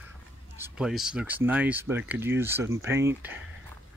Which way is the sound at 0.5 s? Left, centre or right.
Centre.